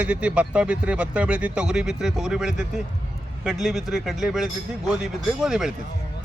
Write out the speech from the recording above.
ಬೆಳಿತೈತಿ, ಭತ್ತ ಬಿತ್ತರಿ ಭತ್ತ ಬೆಳಿತೈತಿ, ತೊಗರಿ ಬಿತ್ತರಿ ತೊಗರಿ ಬೆಳಿತೈತಿ, ಕಡ್ಲಿ ಬಿತ್ತರಿ ಕಡ್ಲಿ ಬೆಳಿತೈತಿ, ಗೋಧಿ ಬಿತ್ತರಿ ಗೋಧಿ ಬೆಳಿತೈತಿ.